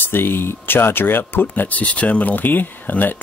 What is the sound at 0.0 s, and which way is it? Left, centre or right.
Speech, left.